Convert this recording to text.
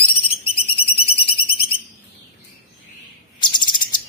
(no speech)